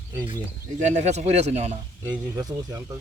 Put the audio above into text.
এই যে। এই যে এনে ফেসা পড়ে আছে না। এই যে ফেসা বসে।